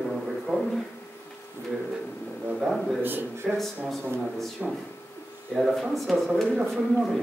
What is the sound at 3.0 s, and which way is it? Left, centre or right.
Speech, right.